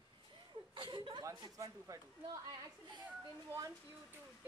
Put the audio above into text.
161252. No, I actually didn't want you to.